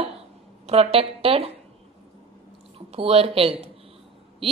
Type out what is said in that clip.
Protected poor health.